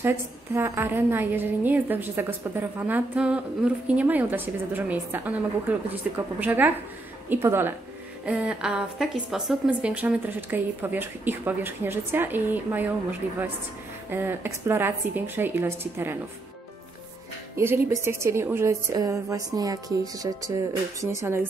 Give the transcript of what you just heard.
Ta arena, jeżeli nie jest dobrze zagospodarowana, to mrówki nie mają dla siebie za dużo miejsca. One mogą chodzić tylko po brzegach i po dole. A w taki sposób my zwiększamy troszeczkę ich powierzchnię życia i mają możliwość eksploracji większej ilości terenów. Jeżeli byście chcieli użyć właśnie jakichś rzeczy przyniesionych